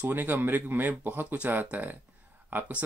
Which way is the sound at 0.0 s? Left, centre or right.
Right.